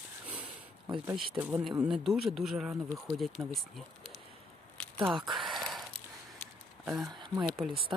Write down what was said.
Ось бачите, вони не дуже-дуже рано виходять навесні. Так, має поліста.